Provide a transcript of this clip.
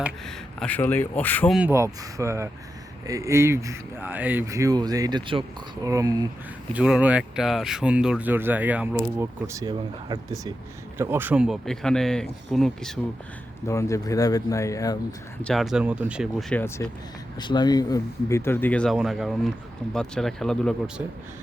আসলে অসম্ভব এই এই ভিউ, যে এটা চোখ জোড়ানো একটা সৌন্দর্যর জায়গা আমরা উপভোগ করছি এবং হাঁটতেছি, এটা অসম্ভব। এখানে কোনো কিছু ধরেন যে ভেদাভেদ নাই, যার যার মতন সে বসে আছে। আসলে আমি ভিতর দিকে যাব না, কারণ বাচ্চারা খেলাধুলা করছে।